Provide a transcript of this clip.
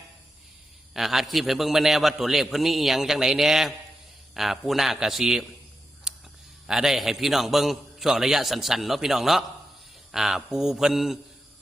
อัดคลิปให้เบิ่งมาแน่ว่าตัวเลขเพิ่นมีอีหยังจังไหนแน่ ปู่นาคกะสิ ได้ให้พี่น้องเบิ่งช่วงระยะสั้นๆเนาะพี่น้องเนาะ ปู่เพิ่น